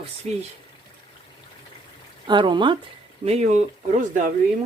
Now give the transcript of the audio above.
Свій аромат, ми його роздавлюємо.